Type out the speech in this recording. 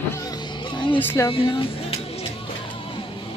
Այն էս լավն է։